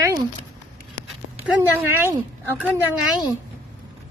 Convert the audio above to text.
ขึ้นยังไง เอาขึ้นยังไง